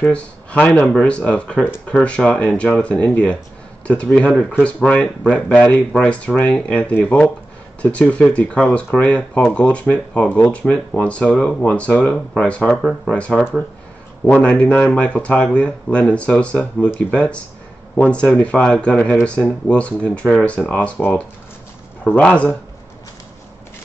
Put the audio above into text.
High numbers of Kershaw and Jonathan India. To 300, Chris Bryant, Brett Batty, Bryce Terang, Anthony Volpe. To 250, Carlos Correa, Paul Goldschmidt, Paul Goldschmidt, Juan Soto, Juan Soto, Bryce Harper, Bryce Harper. 199, Michael Toglia, Lennon Sosa, Mookie Betts. 175, Gunnar Henderson, Willson Contreras, and Oswald Peraza.